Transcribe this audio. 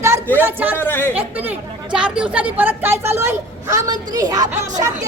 तर पुन्हा तेच होणार आहे. एक मिनिट, 4 दिवसांनी परत काय चालू होईल? हा मंत्री ह्या पक्षात.